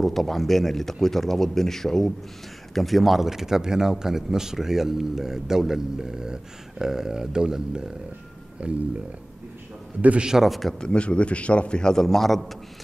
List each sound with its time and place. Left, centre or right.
0.0 s a man's voice: centre; by 8.8 s right
10.2 s speech: centre
10.8 s a man's voice: centre